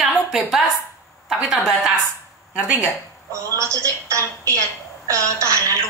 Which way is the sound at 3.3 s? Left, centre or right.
Right.